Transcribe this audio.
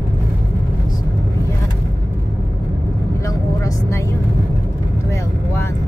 So, yan. Ilang oras na yun? 12, 1.